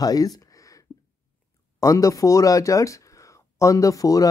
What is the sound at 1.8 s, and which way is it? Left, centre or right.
Speech, left.